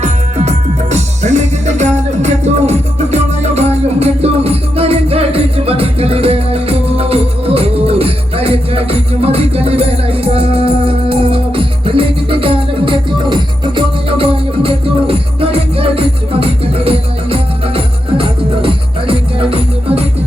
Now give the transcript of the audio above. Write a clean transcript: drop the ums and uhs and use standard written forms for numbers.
പെണ്ണിക്കിട്ട് കാലം കെട്ടും, കുട്ടിയോളയോ വായും കെട്ടും, കാര്യം കഴിഞ്ഞ് മതി കളി വേലായുധോ, കാര്യം കഴിഞ്ഞ് മതി കളി വേലായുധ. പെണ്ണിക്കിട്ട് കാലം കെട്ടും, കുട്ടിയോളയോ വായും കെട്ടും, കാര്യം കഴിഞ്ഞ് മതി കളി വേലായുധ, കാര്യം കഴിഞ്ഞ് മതി.